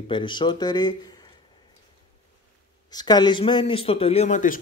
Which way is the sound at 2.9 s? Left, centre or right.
Centre.